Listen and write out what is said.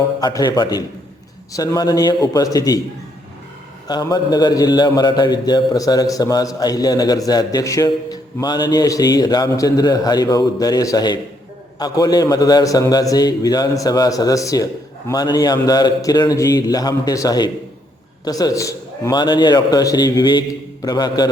आठरे पाटील. सन्माननीय उपस्थिती: अहमदनगर जिल्हा मराठा विद्या प्रसारक समाज अहिल्यानगरचे अध्यक्ष माननीय श्री रामचंद्र हरिभाऊ दरे साहेब, अकोले मतदारसंघाचे विधानसभा सदस्य माननीय आमदार किरणजी लहामटे साहेब, तसंच माननीय डॉक्टर श्री विवेक प्रभाकर.